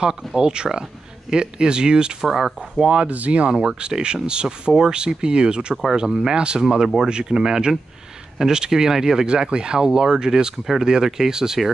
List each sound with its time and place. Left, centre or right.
0.4 s speech: right
2.2 s speech: centre
2.8 s speech: right
3.6 s speech: right